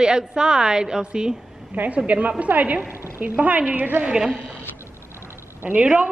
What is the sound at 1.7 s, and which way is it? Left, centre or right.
A woman's voice, right.